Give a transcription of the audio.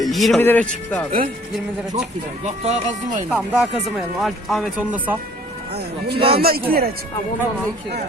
20 lira çıktı abi. 20 lira çıktı. Çok güzel. Bak daha kazımayın. Tamam, daha kazımayalım. Ahmet onu da sal. Bundan da 2 lira çıktı. Tamam, ondan da 2 lira.